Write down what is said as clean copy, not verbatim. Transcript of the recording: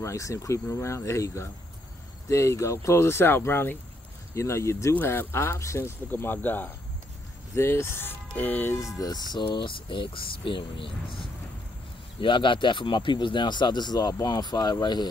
Around. You see him creeping around? There you go. There you go. Close us out, Brownie. You know, you do have options. Look at my guy. This is the Sauce Experience. Yeah, I got that from my peoples down south. This is our bonfire right here.